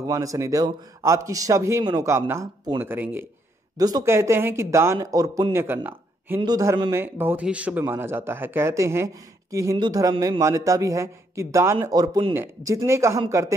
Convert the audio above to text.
भगवान शनिदेव आपकी सभी मनोकामना पूर्ण करेंगे। दोस्तों, कहते हैं कि दान और पुण्य करना हिंदू धर्म में बहुत ही शुभ माना जाता है। कहते हैं कि हिंदू धर्म में मान्यता भी है कि दान और पुण्य जितने का हम करते